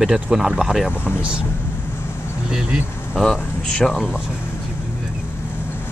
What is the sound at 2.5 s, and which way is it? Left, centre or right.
Speech, centre.